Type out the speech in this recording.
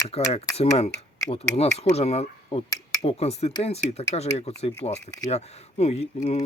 Така як цемент. От вона схожа на, от, по консистенції, така ж, як оцей пластик. Я, ну,